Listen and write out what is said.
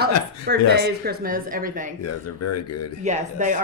Birthdays, Christmas, everything. Yes, they're very good. Yes, they are.